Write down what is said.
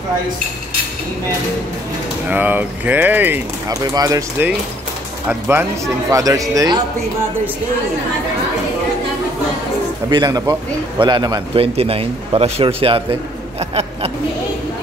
Christ. Amen. Okay. Happy Mother's Day. Advance in Father's Day. Happy Mother's Day! Nabilang na po? Wala naman. 29. Para sure si ate.